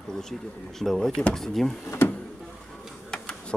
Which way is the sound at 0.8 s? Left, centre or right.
Centre.